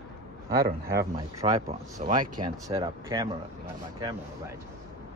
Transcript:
I don't have my tripod, so I can't set up my camera right.